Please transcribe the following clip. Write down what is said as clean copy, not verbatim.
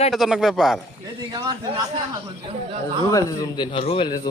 জনক ব্যাপার। রুবেল জুম দিন, রুবেল।